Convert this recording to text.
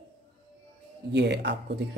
ये आपको दिख रहा।